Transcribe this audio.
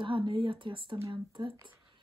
Det här Nya testamentet.